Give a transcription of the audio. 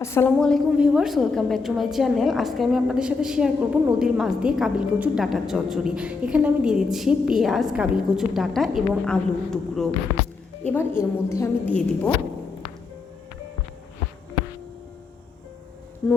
আসসালামু আলাইকুম viewers, welcome back to my channel. আজকে আমি আপনাদের সাথে শেয়ার করব নদীর মাছ দিয়ে কাবিল কচুর ডাঁটার চচ্চড়ি। এখানে আমি দিয়ে দিচ্ছি পেঁয়াজ, কাবিল কচুর ডাঁটা এবং আলুর টুকরো। এবার এর মধ্যে আমি দিয়ে দিব।